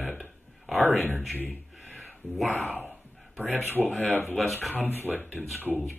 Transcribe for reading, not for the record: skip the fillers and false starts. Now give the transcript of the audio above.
Our energy, wow. Perhaps we'll have less conflict in schools.